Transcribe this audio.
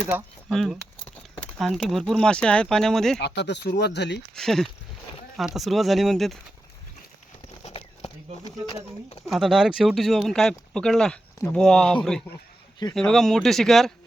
आणखी भरपूर मासे आहेत पाण्यामध्ये. आता तर सुरुवात झाली. आता सुरुवात झाली म्हणतात. आता डायरेक्ट शेवटी जेव्हा आपण काय पकडला, बापरे, हे बघा मोठी शिकार.